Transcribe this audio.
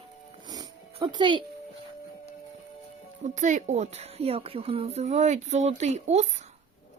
Оцей от, як його називають, золотий ус.